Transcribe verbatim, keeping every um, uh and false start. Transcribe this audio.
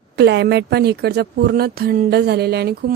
Climate पण इकडचा पूर्ण थंड झालेला आहे आणि खूप.